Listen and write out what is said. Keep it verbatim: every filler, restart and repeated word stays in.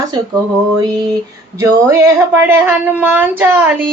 सुख होई। जो यह पढ़े हनुमान चालीसा।